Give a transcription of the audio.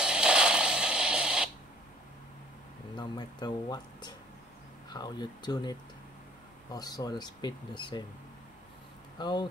No matter what, how you tune it, also the speed the same.